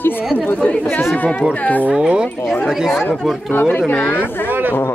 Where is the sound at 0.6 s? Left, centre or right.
Left.